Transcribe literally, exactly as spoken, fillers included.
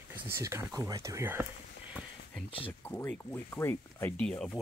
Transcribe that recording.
Because this is kind of cool right through here. And just a great, great idea of what.